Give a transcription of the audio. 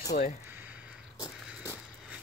Actually.